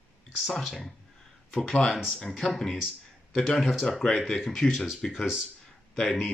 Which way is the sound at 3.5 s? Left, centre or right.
Centre.